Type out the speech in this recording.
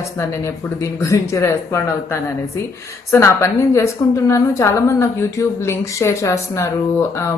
చేస్తున్నారు నేను ఎప్పుడు దీని గురించి రెస్పాండ్ అవుతాను అనేసి. సో నా పని నేను చేసుకుంటున్నాను. చాలా మంది నాకు YouTube links share చేస్తున్నారు.